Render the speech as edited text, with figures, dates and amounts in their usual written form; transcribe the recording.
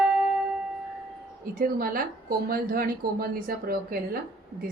इथे तुम्हाला कोमल ध आणि कोमल नीचा प्रयोग केलेला.